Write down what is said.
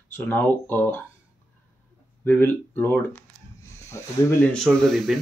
So now we will install the ribbon.